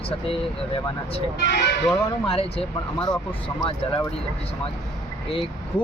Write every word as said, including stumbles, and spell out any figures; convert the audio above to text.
સાથે રહેવાના છે. દોડવાનું મારે છે, પણ અમારો આખો સમાજ, ઝાલાવાડી દરજી સમાજ એ ખૂબ.